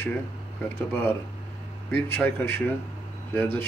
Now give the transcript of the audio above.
Köfte baharı, 1 çay kaşığı zerdeçal.